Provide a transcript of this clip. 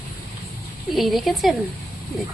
এই দেখেছেন? দেখুন।